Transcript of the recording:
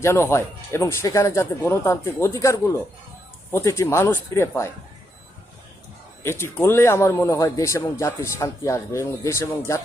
যেন হয় এবং সেখানে যাতে গণতান্ত্রিক অধিকারগুলো প্রতিটি মানুষ ফিরে পায়। এটি করলেই আমার মনে হয় দেশ এবং জাতির শান্তি আসবে এবং দেশ এবং জাতি।